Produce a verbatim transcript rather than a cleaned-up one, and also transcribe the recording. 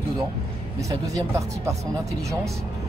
Dedans, mais sa deuxième partie, par son intelligence,